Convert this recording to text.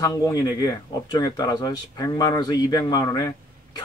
상공인에게 업종에 따라서 100만 원에서 200만 원의